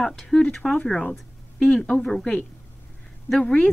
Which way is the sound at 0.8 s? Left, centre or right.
Left.